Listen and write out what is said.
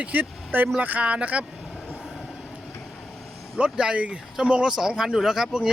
คิดเต็มราคานะครับ รถใหญ่ชั่วโมงละ2,000อยู่แล้วครับพวกนี้